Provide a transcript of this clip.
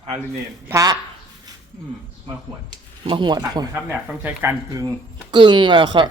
พาลิเนน พระ มาหวด มาหวด หนักนะครับเนี่ยต้องใช้การกลึง กึ่งเหรอคะ